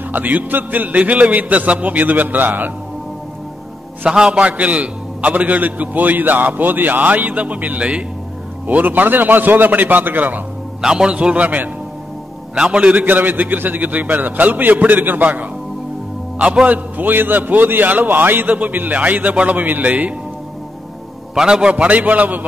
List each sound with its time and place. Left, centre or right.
0.1 s a man's voice: right
4.1 s a man's voice: centre; by 10.4 s right
10.8 s a man's voice: centre
11.1 s a man's voice: right
12.5 s a man's voice: centre
13.0 s a man's voice: right
16.6 s a man's voice: right
21.4 s a man's voice: centre
21.8 s a man's voice: right